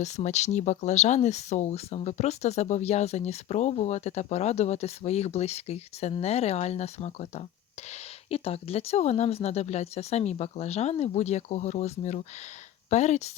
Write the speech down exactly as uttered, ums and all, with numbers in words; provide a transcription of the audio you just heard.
Смачні баклажани з соусом. Ви просто зобов'язані спробувати та порадувати своїх близьких. Це нереальна смакота. І так, для цього нам знадобляться самі баклажани будь-якого розміру, перець.